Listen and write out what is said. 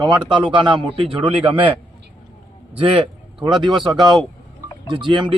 કવાંટ તાલુકાના મોટી ઝડુલી ગામે જે થોડા દિવસ અગાઉ જે જીએમડી.